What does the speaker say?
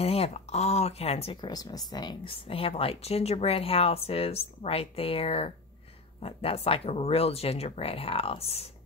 And they have all kinds of Christmas things. They have like gingerbread houses right there. That's like a real gingerbread house.